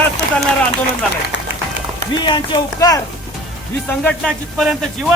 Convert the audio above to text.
जास्त चालणारं आंदोलन झालंय. मी यांचे उपकार, ही संघटना जिथपर्यंत जीवन.